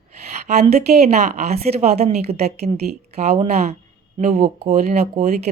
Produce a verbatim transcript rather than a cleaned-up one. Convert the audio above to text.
అందుకే నా ఆశీర్వాదం నీకు దక్కింది. కావున నువ్వు కోరిన కోరిక.